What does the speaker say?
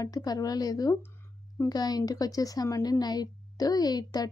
పర్వాలేదు. ఇంకా ఇంటికి వచ్చేసామండి. నైట్ 8:30.